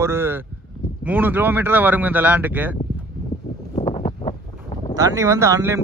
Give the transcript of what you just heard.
ஒரு 3 கிலோமீட்டர் தான் வருங்க இந்த லேண்டுக்கு. தண்ணி வந்து அன்லிமிட்டட்.